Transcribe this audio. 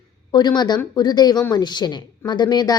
ഒരു മതം ഒരു ദൈവം മനുഷ്യന്. മതമേധാ.